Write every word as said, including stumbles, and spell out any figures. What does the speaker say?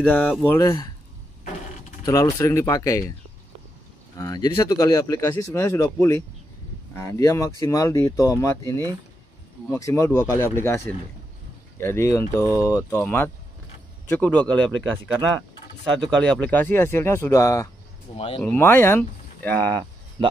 Tidak boleh terlalu sering dipakai. Nah, jadi satu kali aplikasi sebenarnya sudah pulih. Nah, dia maksimal di tomat ini maksimal dua kali aplikasi nih. Jadi untuk tomat cukup dua kali aplikasi, karena satu kali aplikasi hasilnya sudah lumayan, lumayan ya. Nggak.